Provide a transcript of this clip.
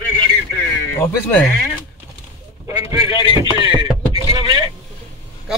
Office में। कौन से गाड़ी से?